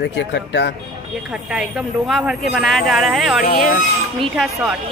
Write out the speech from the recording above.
देखिए खट्टा, ये खट्टा एकदम डोंगा भर के बनाया जा रहा है। और ये मीठा सॉट।